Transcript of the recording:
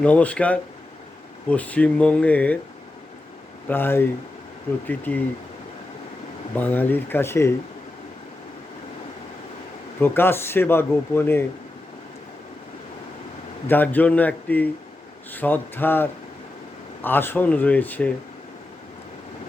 নমস্কার। পশ্চিমবঙ্গের প্রায় প্রতিটি বাঙালির কাছেই প্রকাশ্যে বা গোপনে যার জন্য একটি শ্রদ্ধার আসন রয়েছে।